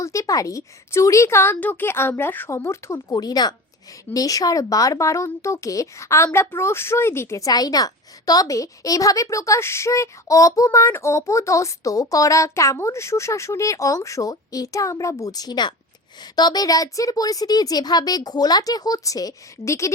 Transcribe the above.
বলতে পারি, চুরি কাণ্ডকে আমরা সমর্থন করি না, নেশার বারবারন্তকে আমরা প্রশ্রয় দিতে চাই না। তবে এভাবে প্রকাশ্যে অপমান অপদস্থ করা কেমন সুশাসনের অংশ, এটা আমরা বুঝি না। তবে রাজ্যের পরিস্থিতি যেভাবে ঘোলাটে হচ্ছে, দিকে।